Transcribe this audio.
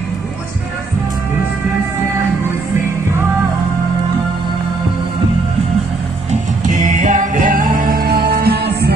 Os teus servos, Senhor, que a graça.